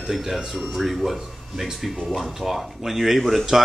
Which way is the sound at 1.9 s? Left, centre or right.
Centre.